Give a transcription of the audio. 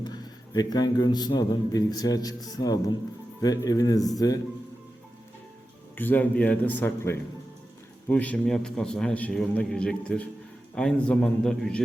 Ekran görüntüsünü alın, bilgisayar çıktısını alın ve evinizde güzel bir yerde saklayın. Bu işlemi yaptıktan sonra her şey yoluna girecektir. Aynı zamanda ücretsiz